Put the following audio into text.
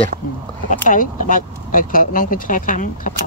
អត់ទៅតបើកទៅក្រៅក្នុងឃើញឆ្កែខាំខាប់។